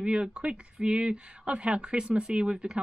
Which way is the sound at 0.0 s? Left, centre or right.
Right.